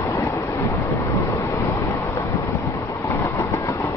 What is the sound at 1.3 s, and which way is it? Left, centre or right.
Vehicle, left.